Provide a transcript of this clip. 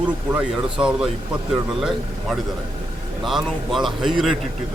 ಇವರು ಕೂಡ 2022ರಲ್ಲೇ ಮಾಡಿದ್ದಾರೆ. ನಾನು ಭಾಳ ಹೈ ರೇಟ್ ಇಟ್ಟಿದ್ದೆ.